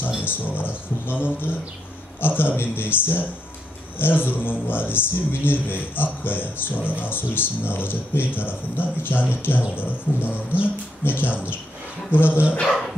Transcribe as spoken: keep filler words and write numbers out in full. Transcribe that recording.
Hastanesi olarak kullanıldı. Akabinde ise Erzurum'un Valisi Münir Bey Akkaya, sonradan soy ismini alacak bey tarafından ikametgah olarak kullanıldığı mekandır. Burada